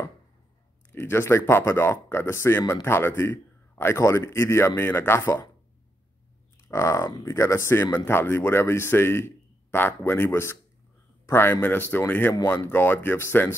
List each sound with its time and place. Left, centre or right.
0.9 s a man's voice: left
6.7 s a man's voice: left